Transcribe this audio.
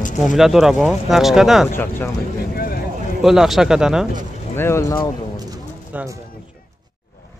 Муомила дора бо? Нақш кардан? Чақчақ мекунем. Ол нақша кардан, а? Не, ол наодум. Занг зан.